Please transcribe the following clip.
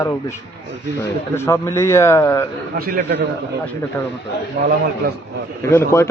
আরো বেশি। এটা সব মিলিয়ে 80 লাখ টাকার মতো। 80 লাখ টাকার মতো। মালামাল প্লাস ঘর। এখানে কয়টা?